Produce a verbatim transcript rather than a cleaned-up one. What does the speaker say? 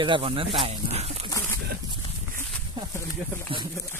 भन्न पाएन।